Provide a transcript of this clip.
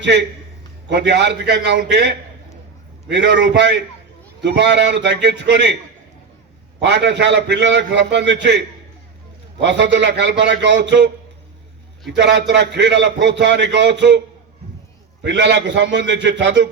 కొద్ది ఆర్థికంగా ఉంటే మీరు రూపాయి దుబారాను తగ్గించుకొని పాఠశాల పిల్లలకు సంబంధించి వసతుల కల్పన కావచ్చు, ఇతరత్ర క్రీడల ప్రోత్సాహానికి కావచ్చు, పిల్లలకు సంబంధించి చదువు.